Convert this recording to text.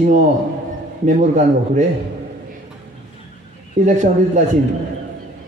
Ngo memur kan go kure. Election rit lachin.